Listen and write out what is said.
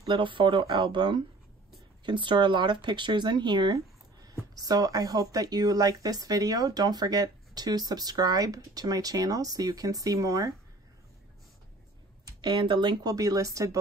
Little photo album. You can store a lot of pictures in here. So I hope that you like this video. Don't forget to subscribe to my channel so you can see more. And the link will be listed below.